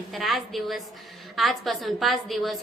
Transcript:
तर आजपासून 5 दिवस.